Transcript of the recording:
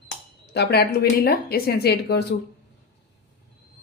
તો આપણે આટલું vanilla essence add કરશું.